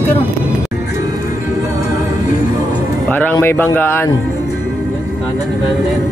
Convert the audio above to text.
Parang may banggaan. Kanan, yung kanan na yan.